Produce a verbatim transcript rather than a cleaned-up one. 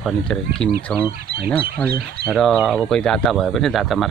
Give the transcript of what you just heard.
फर्निचरहरू किन्छौँ होइन। र अब कोही दाता भयो भने दाता।